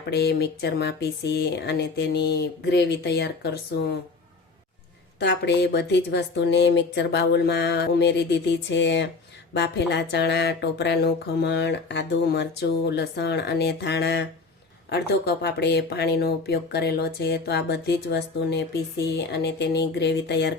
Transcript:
આપણે મિક્સરમાં પીસી અને તેની ગ્રેવી તૈયાર કરશું. તો આપણે બધી જ વસ્તુને મિક્સર બાઉલમાં ઉમેરી દીધી છે. બાફેલા ચણા, ટોપરાનું ખમણ, આદુ, મરચું, લસણ અને ધાણા. અડધો કપ આપણે પાણીનો ઉપયોગ કરેલો છે. તો આ બધી જ વસ્તુને પીસી અને તેની ગ્રેવી તૈયાર.